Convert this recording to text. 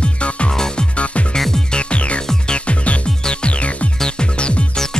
(no speech)